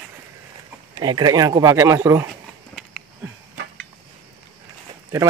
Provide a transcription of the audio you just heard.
Egreknya aku pakai Mas Bro. Jadi.